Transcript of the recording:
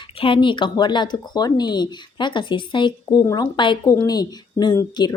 แค่นี้ก็หดแล้วทุกคนนี่ แพรก็สิใส่กุ้งลงไป กุ้งนี่ 1 กิโล